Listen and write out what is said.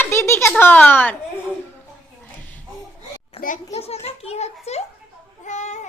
দিদিকে ধর। দেখ তো সোনা কি হচ্ছে। হ্যাঁ।